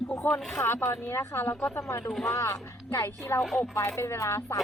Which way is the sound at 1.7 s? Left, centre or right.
Left.